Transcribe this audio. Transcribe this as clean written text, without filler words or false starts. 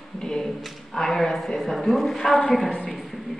우리 IRS에서도 사업해 갈 수 있습니다.